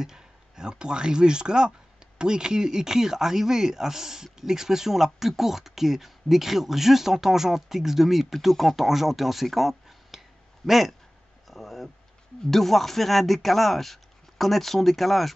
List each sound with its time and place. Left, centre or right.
0.0 s speech: centre
11.4 s a sound: centre
12.4 s speech: centre